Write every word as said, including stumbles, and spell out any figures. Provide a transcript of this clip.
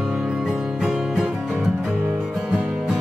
(no speech)